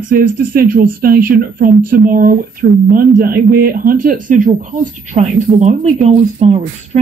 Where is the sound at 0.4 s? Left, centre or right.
Right.